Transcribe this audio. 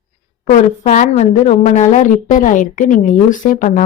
இப்போ ஒரு ஃபேன் வந்து ரொம்ப நாளாக ரிப்பேர் ஆகிருக்கு, நீங்கள் யூஸே பண்ணாமல்.